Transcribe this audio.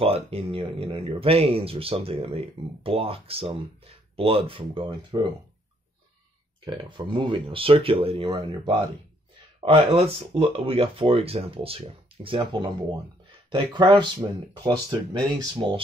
Clot in your, in your veins or something that may block some blood from going through. Okay, from moving or circulating around your body. All right, let's look. We got four examples here. Example number one. That craftsman clustered many small